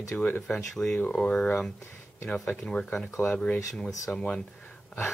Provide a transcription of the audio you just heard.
Do it eventually, or you know, if I can work on a collaboration with someone.